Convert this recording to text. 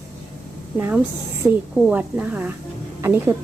น้ำ4ขวดนะคะ อันนี้คือ